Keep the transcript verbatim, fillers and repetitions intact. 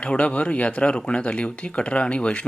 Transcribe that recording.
आठवडाभर यात्रा रोखण्यात आली होती. कटरा आणि वैष्णो.